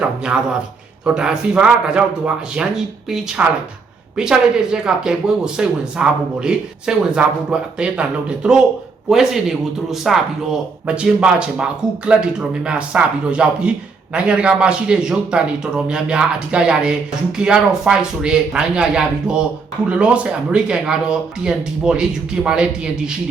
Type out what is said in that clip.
တောင်များသွားပြီ။ဆိုတော့ဒါ FIFA ကဒါကြောင့်သူကအရမ်းကြီးပေးချလိုက်တာ။ပေးချလိုက်တဲ့ချက်ကပြိုင်ပွဲကိုစိတ်ဝင်စားဖို့ပေါ့လေ။စိတ်ဝင်စားဖို့အတွက်အသည်းအသန်လုပ်တယ်သူတို့ပွဲစဉ်တွေကိုသူတို့စပြီးတော့မကျင်းပချင်ပါ။အခု club တွေတော်တော်များများစပြီးတော့ရောက်ပြီးနိုင်ငံတကာမှာရှိတဲ့ရုပ်သံတွေတော်တော်များများအဓိကရတယ်။ UK ကတော့5ဆိုတဲ့ line ကရပြီးတော့အခုလောလောဆယ် American ကတော့ TNT ပေါ့လေ။ UK မှာလည်း TNT ရှိ။